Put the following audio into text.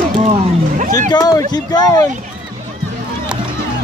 Keep going, keep going.